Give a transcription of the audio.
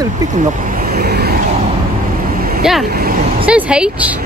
Picking up. Yeah. It says H.